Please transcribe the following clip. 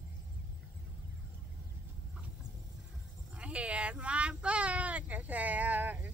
Here's my book.